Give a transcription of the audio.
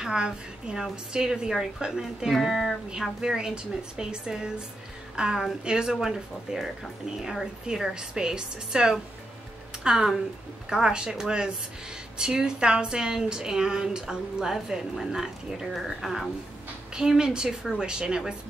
Have, you know, state-of-the-art equipment there. We have very intimate spaces. It is a wonderful theater company or theater space. So, gosh, it was 2011 when that theater came into fruition. It was